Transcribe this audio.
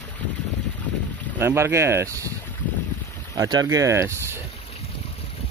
Lempar guys. Ajar guys.